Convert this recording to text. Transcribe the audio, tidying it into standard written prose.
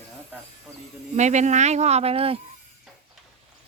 ตัดพอดีตัวนี้ ไม่เป็นไรพ่อเอาไปเลย